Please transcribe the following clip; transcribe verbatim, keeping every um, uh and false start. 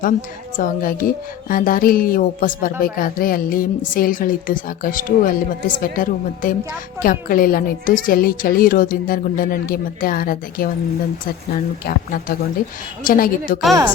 So ಹಂಗಾಗಿ ದಾರೀಲಿ ವಾಪಸ್ ಬರಬೇಕಾದ್ರೆ ಅಲ್ಲಿ ಸೇಲ್ಗಳಿತ್ತು ಸಾಕಷ್ಟು. ಅಲ್ಲಿ ಮತ್ತು ಸ್ವೆಟರು ಮತ್ತು ಕ್ಯಾಪ್ಗಳೆಲ್ಲನೂ ಇತ್ತು. ಚಳಿ ಚಳಿ ಇರೋದ್ರಿಂದ ಗುಂಡಣ್ಣನಿಗೆ ಮತ್ತು ಆರಾಧ್ಯಗೆ ಒಂದೊಂದು ಸೆಟ್ ನಾನು ಕ್ಯಾಪ್ನ ತಗೊಂಡೆ. ಚೆನ್ನಾಗಿತ್ತು.